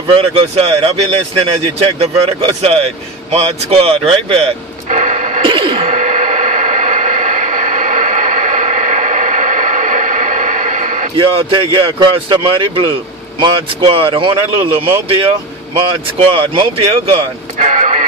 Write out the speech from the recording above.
Vertical side. I'll be listening as you check the vertical side. Mod Squad, right back. Y'all take you across the mighty blue. Mod Squad, Honolulu, Mobile, Mod Squad, Mobile gone.